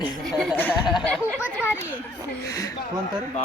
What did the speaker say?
खूपच भारी आहे. कोणतं रे?